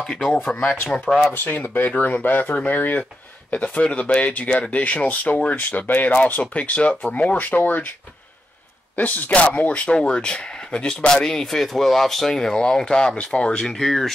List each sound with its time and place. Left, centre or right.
0.6 s speech: left
1.0 s speech: centre
1.3 s speech: left
1.9 s speech: left
8.9 s speech: left; by 14.1 s centre